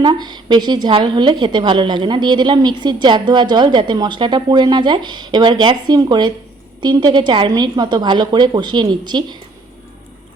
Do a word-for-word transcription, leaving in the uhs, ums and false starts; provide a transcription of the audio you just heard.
না, বেশি ঝাল হলে খেতে ভালো লাগে না। দিয়ে দিলাম মিক্সির জার ধোয়া জল, যাতে মশলাটা পুড়ে না যায়। এবার গ্যাস সিম করে তিন থেকে চার মিনিট মতো ভালো করে কষিয়ে নিচ্ছি।